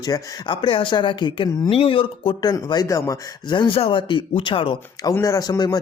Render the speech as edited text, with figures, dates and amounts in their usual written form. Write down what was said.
છે. આપણે આશા રાખી કે New York cotton વાયદામાં ઝંઝાવાતી ઉછાળો આવનારા સમયમાં.